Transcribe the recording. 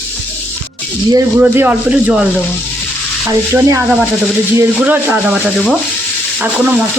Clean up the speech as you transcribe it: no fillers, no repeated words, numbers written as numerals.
জিরের গুঁড়ো দিয়ে অল্প একটু জল দেবো, আর একটুখানি আদা বাটা দেবো। একটু জিরের গুঁড়ো, একটু আদা বাটা দেবো, আর কোনো মশলা।